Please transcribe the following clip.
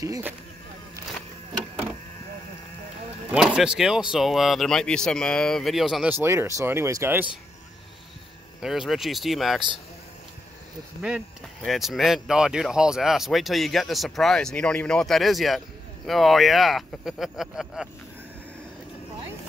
1/5 scale, so there might be some videos on this later. So anyways, guys, there's Richie's T-Maxx. It's mint. It's mint. Oh, dude, it hauls ass. Wait till you get the surprise and you don't even know what that is yet. Oh, yeah. Surprise?